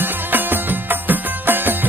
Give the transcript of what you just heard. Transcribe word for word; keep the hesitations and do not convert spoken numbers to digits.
(no speech)